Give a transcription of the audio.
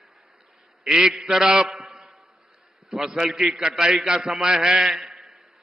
एक तरफ फसल की कटाई का समय है।